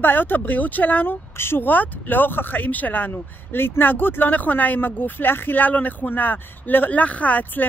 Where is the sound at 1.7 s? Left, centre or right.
Left.